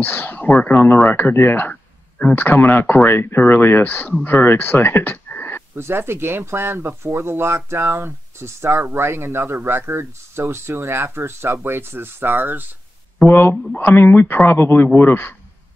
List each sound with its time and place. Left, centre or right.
0.0 s speech: left
5.8 s speech: right
13.2 s speech: left